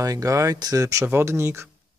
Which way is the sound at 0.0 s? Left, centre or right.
Right.